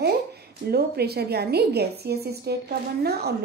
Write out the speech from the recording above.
है low pressure यानी gaseous state का बनना और।